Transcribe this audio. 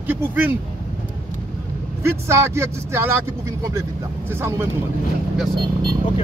Ki pou vin vid sa a ki egziste a la, ki pou vin konble vid la. Se sa nou menm nou mande. Mèsi.